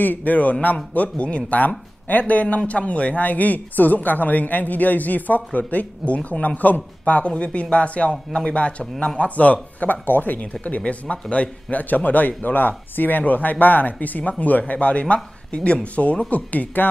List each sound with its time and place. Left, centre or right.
0.0 s speech: left
10.0 s speech: left
10.4 s speech: left
11.7 s speech: left